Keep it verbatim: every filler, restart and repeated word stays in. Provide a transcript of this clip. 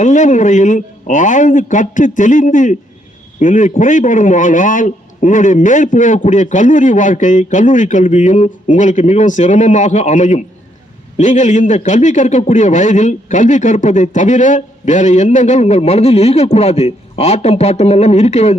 நல்ல முறையில் ஆழ்ந்து கற்று தெளிந்து இதில் குறைபடுமானால் உங்களுடைய மேற்போகக்கூடிய கல்லூரி வாழ்க்கை, கல்லூரி கல்வியும் உங்களுக்கு மிகவும் சிரமமாக அமையும். நீங்கள் இந்த கல்வி கற்கக்கூடிய வயதில் கல்வி கற்பதை தவிர வேற எண்ணங்கள் உங்கள் மனதில் இருக்கக்கூடாது. ஆட்டம் பாட்டம் எல்லாம் இருக்க வேண்டும்.